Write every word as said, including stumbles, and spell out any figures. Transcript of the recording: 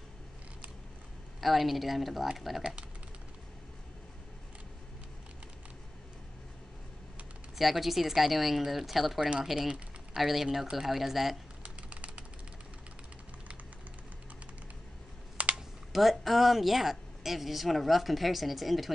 Oh, I didn't mean to do that. I meant to block, but okay. See, like what you see this guy doing, the teleporting while hitting, I really have no clue how he does that. But, um, yeah, if you just want a rough comparison, it's in between.